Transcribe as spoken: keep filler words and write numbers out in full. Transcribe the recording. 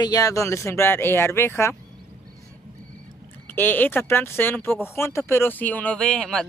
Ya donde sembrar eh, arveja. Eh, estas plantas se ven un poco juntas, pero si uno ve más